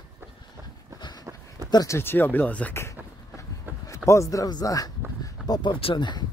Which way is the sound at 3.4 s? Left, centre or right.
Left.